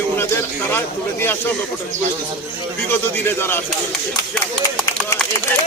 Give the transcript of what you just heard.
ওনাদের তারা তুলে নিয়ে আসো, আমরা ভোটার করে দিচ্ছি। বিগত দিনে যারা আসে। তো এই যে।